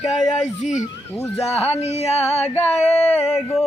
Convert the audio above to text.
আইছি উজানিয়া গায়ে গো।